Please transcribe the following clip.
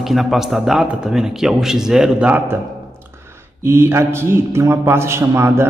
Aqui na pasta data, tá vendo aqui, ó, UX0 data. E aqui tem uma pasta chamada